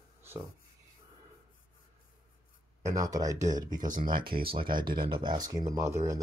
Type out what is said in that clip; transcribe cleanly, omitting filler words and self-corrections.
So, and not that I did, because in that case, like, I did end up asking the mother, and